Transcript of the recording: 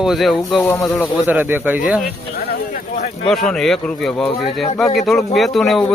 છે ઉગવવામાં થોડોક વધારે દેખાય છે. 201 રૂપિયા ભાવ થયો છે. બાકી થોડુંક બેતું ને એવું.